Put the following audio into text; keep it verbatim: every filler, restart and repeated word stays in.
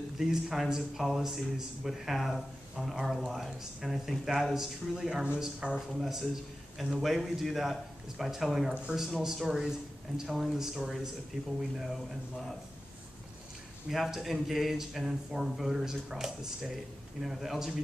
These kinds of policies would have on our lives. And I think that is truly our most powerful message. And the way we do that is by telling our personal stories and telling the stories of people we know and love. We have to engage and inform voters across the state. You know, the L G B